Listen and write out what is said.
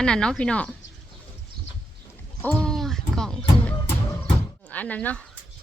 อันนั้นเนาะพี่น้อง โอ้ยกล่องคือ อันนั้นเนาะ